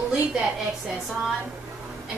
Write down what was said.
Leave that excess on. And